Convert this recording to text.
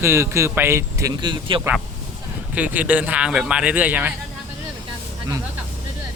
คือไปถึงคือเที่ยวกลับ คือเดินทางแบบมาเรื่อยๆใช่ไหม เดินทางไปเรื่อยเหมือนกันขากลับแล้วกลับเรื่อยๆ